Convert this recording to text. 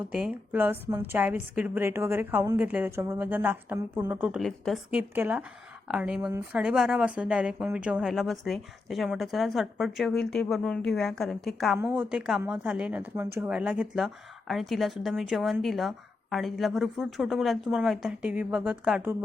होते. प्लस मग चाय, biscuit, bread वगैरे खाऊन घेतले. त्याच्यामुळे माझा नाश्ता मी पूर्ण टोटली तिथं स्किप केला आणि मग 12:30 वाजता डायरेक्ट मग मी जेवायला बसले. त्याच्यामुळे चला झटपट जे होईल ते बनवून घेऊया, कारण की कामं होते, कामं झाले नंतर मग जेवायला घेतलं आणि तिलासुद्धा मी जेवण दिलं. आणि तिला भरपूर छोटं मुलांचं तुम्हाला माहीत आहे, TV बघत, कार्टून.